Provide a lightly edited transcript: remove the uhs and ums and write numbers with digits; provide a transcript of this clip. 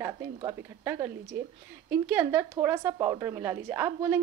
आते हैं, इनको आप इकट्ठा कर लीजिए। इनके अंदर थोड़ा सा पाउडर मिला लीजिए। आप बोलेंगे।